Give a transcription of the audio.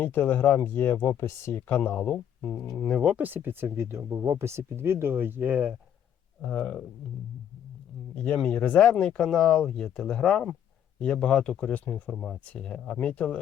Мій телеграм є в описі каналу, не в описі під цим відео, бо в описі під відео є мій резервний канал, є телеграм, є багато корисної інформації. А мій